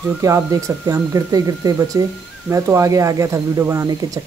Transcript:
जो कि आप देख सकते हैं। हम गिरते गिरते बचे, मैं तो आगे आ गया था वीडियो बनाने के चक्कर।